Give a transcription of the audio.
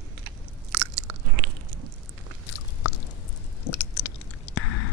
(no speech)